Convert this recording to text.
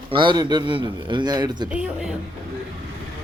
ആരും ഞാൻ എടുത്തില്ല. അയ്യോ അയ്യോ.